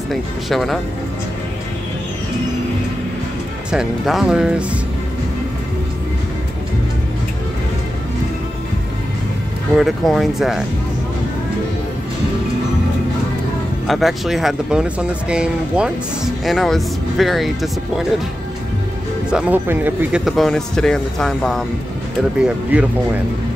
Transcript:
Thank you for showing up. $10. Where are the coins at? I've actually had the bonus on this game once, and I was very disappointed. So I'm hoping if we get the bonus today on the Timebomb, it'll be a beautiful win.